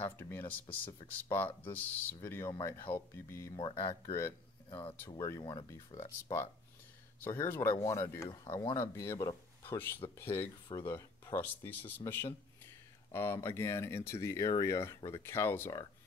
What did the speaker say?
Have to be in a specific spot. This video might help you be more accurate to where you want to be for that spot. So here's what I want to do. I want to be able to push the pig for the prosthesis mission, again, into the area where the cows are.